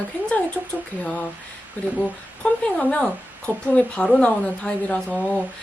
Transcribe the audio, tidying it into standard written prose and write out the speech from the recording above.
굉장히 촉촉해요. 그리고 펌핑하면 거품이 바로 나오는 타입이라서.